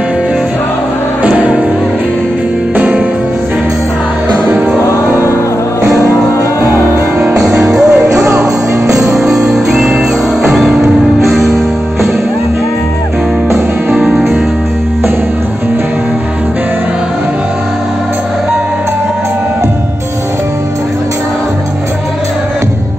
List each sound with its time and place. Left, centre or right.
1.2 s music: centre
7.3 s music: centre